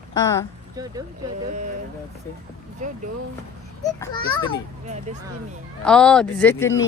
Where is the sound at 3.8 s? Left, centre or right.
Centre.